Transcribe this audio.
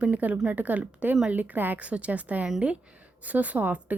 పిండి కలిపినట్టు కలిపితే మళ్ళీ క్రాక్స్ వచ్చేస్తాయండి. సో సాఫ్ట్గా.